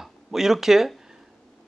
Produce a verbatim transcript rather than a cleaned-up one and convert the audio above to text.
뭐 이렇게.